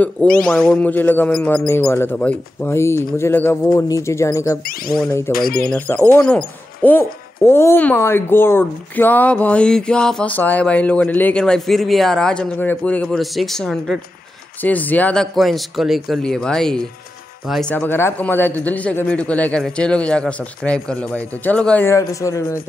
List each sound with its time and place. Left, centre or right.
0.4 s speech: centre
4.6 s speech: left
5.0 s speech: centre
5.3 s speech: left
5.7 s speech: centre